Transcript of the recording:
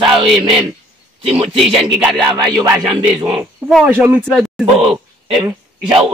Sa yo ye menm. Ti moun, ti jèn ki ka travay, yo pa janm bezwen w. Ou pa wè jan m ti Oh, oh, jan.